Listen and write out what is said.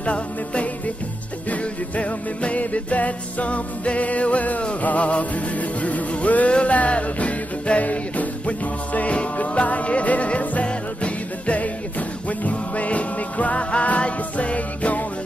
Love me, baby. Still you tell me maybe that someday, well, I'll be through. Well, that'll be the day when you say goodbye. Yes, that'll be the day when you make me cry. You say you're gonna.